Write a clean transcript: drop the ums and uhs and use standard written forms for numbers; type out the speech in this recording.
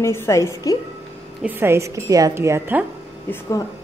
इस साइज़ की प्याज लिया था। इसको।